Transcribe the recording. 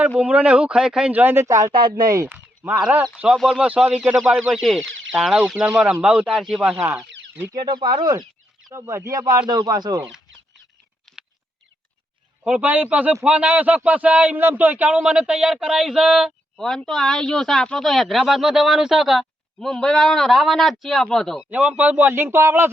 બુમરો ને હું ખાઈ ખાઈને જોઈને ચાલતા જ નહીં. મારે 100 બોલમાં 100 વિકેટો પાડવી પડશે. તાણા ઓપનરમાં રમવા ઉતારશે પાછા. વિકેટો પાડું તો બધી પાડ દઉં પાછો. ખોળભાઈ પાસે ફોન આવ્યો છે, પાછા એમને તો એકાણું મને તૈયાર કરાયું છે. ફોન તો આવી ગયો છે. આપડે તો હૈદરાબાદમાં જવાનું છે કે મુંબઈ વાળાને હરાવવાના જ છીએ આપડે તો. એમ પાછું બોલિંગ તો આવડે.